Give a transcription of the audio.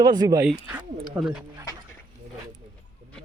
পারছি ভাই।